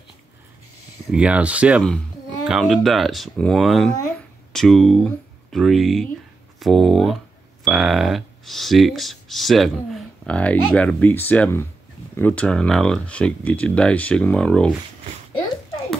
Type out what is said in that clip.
You got 7. Count the dots. 1, 2, 3, 4, 5, 6, 7. All right, you got to beat 7. Your turn, Nyla. Shake, get your dice, shake them up, roll.